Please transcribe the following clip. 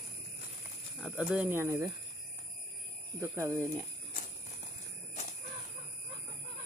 അത് തന്നെയാണിത്. ഇതൊക്കെ അത് തന്നെയാണ്.